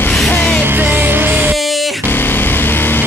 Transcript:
Hey, baby.